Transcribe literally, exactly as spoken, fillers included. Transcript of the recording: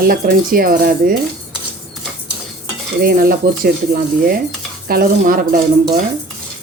நல்லா க்ரன்ச்சியாக வராது. இதையும் நல்லா பொரித்து எடுத்துக்கலாம். அப்படியே கலரும் மாறக்கூடாது ரொம்ப.